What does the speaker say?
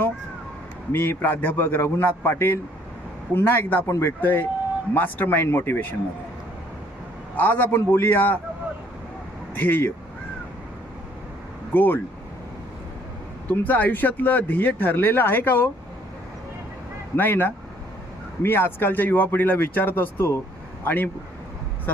मी प्राध्यापक रघुनाथ पाटील. पुन्हा एकदा आपण भेटतोय मास्टर माइंड मोटिवेशनमध्ये. आज आपण बोलूया ध्येय, गोल. तुमचं आयुष्यातलं ध्येय ठरलेलं आहे का हो? नाही ना? मी आजकालच्या युवा पिढीला विचारत असतो आणि.